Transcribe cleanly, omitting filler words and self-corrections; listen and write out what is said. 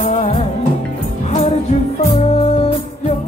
How did you find your